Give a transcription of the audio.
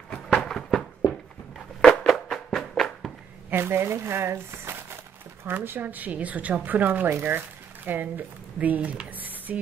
And then it has the Parmesan cheese, which I'll put on later, and the